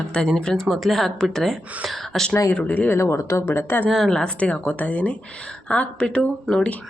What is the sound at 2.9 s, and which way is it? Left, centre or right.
Speech, left.